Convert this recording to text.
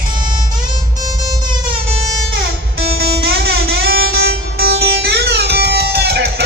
(no speech)